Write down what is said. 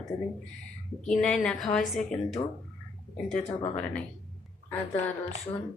এতদিন কিনাই না খাওয়াইছে, কিন্তু এতে তওবা করে নাই। আদা রসুন।